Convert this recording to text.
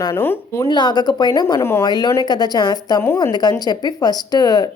నూనె లాగకపోయినా మనం ఆయిల్లోనే కదా చేస్తాము, అందుకని చెప్పి ఫస్ట్.